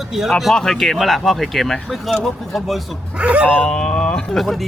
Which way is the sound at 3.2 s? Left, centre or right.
Right.